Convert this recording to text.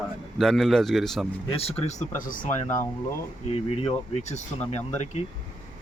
దానియేలు రాజు గారి సమయం. యేసుక్రీస్తు ప్రశస్తమైన నామంలో ఈ వీడియో వీక్షిస్తున్న మీ అందరికీ.